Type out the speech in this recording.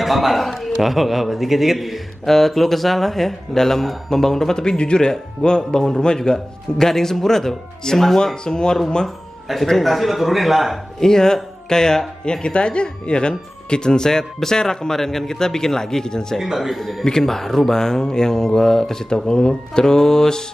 Gak apa-apa lah. Oh, nggak apa, dikit-dikit keluh kesah lah ya dalam membangun rumah. Tapi jujur ya, gue bangun rumah juga gak ada yang sempurna tuh. Ya, semua rumah ekspektasi lo turunin lah. Iya, kayak ya kita aja, ya kan. Kitchen set beserak kemarin kan kita bikin lagi kitchen set. Bikin baru itu jadi. Bikin baru bang, yang gue kasih tahu ke lu. Terus.